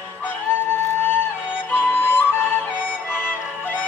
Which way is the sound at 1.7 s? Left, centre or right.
Left.